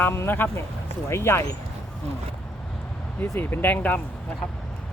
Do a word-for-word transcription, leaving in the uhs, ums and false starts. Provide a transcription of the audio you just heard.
ำนะครับเนี่ยสวยใหญ่ อืม ที่สี่เป็นแดงดำนะครับ